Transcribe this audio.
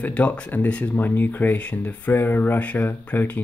Docs, and this is my new creation, the Ferrero Rocher Protein.